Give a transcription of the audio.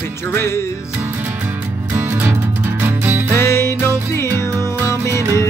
Picture is. Ain't no deal, I'm in it.